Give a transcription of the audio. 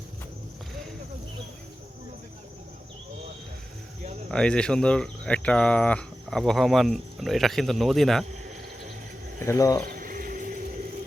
এই যে সুন্দর একটা আবহমান, এটা কিন্তু নদী না, এটা হলো।